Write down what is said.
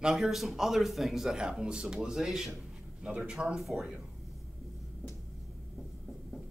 Now here are some other things that happen with civilization. Another term for you.